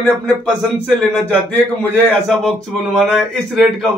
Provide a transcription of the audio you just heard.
अपने पसंद से लेना चाहती है कि मुझे ऐसा बॉक्स बनवाना है, इस रेट का।